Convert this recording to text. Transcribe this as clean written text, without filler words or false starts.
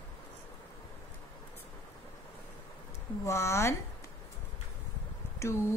1, 2.